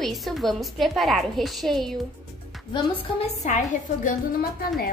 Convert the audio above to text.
Isso, vamos preparar o recheio. Vamos começar refogando numa panela.